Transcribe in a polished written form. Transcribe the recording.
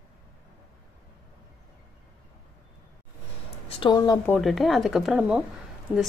ஸ்டோன்லாம் போட்டுட்டு அதுக்கப்புறம் நம்ம இந்த